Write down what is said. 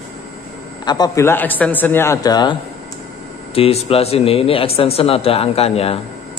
Apabila extensionnya ada di sebelah sini, ini extension ada angkanya.